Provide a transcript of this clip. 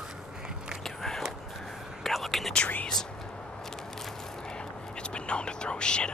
Gotta look in the trees. It's been known to throw shit.